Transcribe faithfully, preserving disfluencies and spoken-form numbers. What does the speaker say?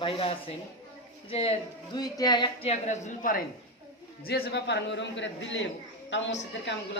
ভাইরা আছেন যে দুইটা একটা করে জুল পারেন, যে যে পারেন ওইরকম করে দিলেও তাও মসজিদের কামগুলো।